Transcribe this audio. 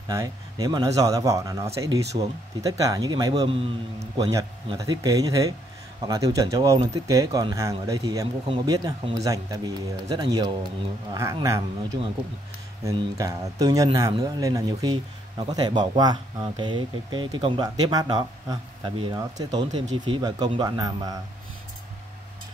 Đấy, nếu mà nó dò ra vỏ là nó sẽ đi xuống. Thì tất cả những cái máy bơm của Nhật người ta thiết kế như thế, hoặc là tiêu chuẩn châu Âu nó thiết kế. Còn hàng ở đây thì em cũng không có biết nhá, không có rành, tại vì rất là nhiều hãng làm, nói chung là cũng cả tư nhân làm nữa, nên là nhiều khi nó có thể bỏ qua cái công đoạn tiếp mát đó, tại vì nó sẽ tốn thêm chi phí và công đoạn làm mà.